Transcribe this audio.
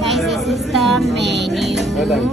Guys, this is the menu.